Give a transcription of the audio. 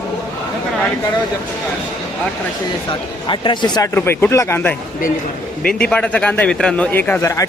1860. 1860 रुपये. कुठला कांदा आहे? बेंदीपाडाचा कांदा आहे मित्रांनो. 1000.